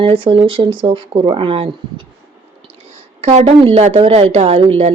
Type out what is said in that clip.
Solutions of Quran. കടമില്ലാത്തവരായിട്ട് ആരുമില്ല.